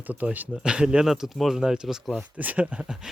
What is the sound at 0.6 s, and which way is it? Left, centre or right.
Speech, right.